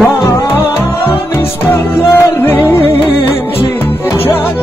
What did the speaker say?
Πάνεις παχαρίμτσι.